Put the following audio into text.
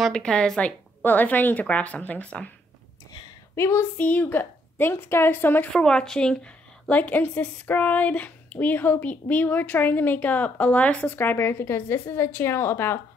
Because, like, well, if I need to grab something, so. We will see you guys. Thanks, guys, so much for watching. Like and subscribe. We hope we were trying to make up a lot of subscribers because this is a channel about